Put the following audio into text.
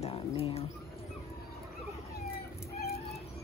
Dami, oh.